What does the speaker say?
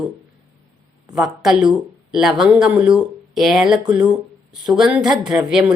వక్కలు, లవంగములు, ఏలకులు, సుగంధ ద్రవ్యములు.